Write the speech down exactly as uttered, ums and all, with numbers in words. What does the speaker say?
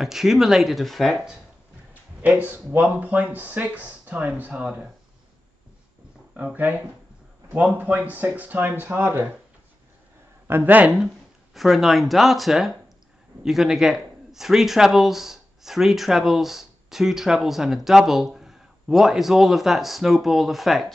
Accumulated effect, it's one point six times harder. Okay, one point six times harder. And then for a nine darter, you're gonna get three trebles, three trebles, two trebles and a double. What is all of that snowball effect?